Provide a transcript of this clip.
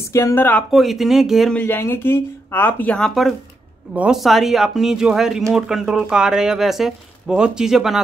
इसके अंदर आपको इतने घेर मिल जाएंगे कि आप यहाँ पर बहुत सारी अपनी जो है remote control car है या वैसे बहुत चीज़ें बना।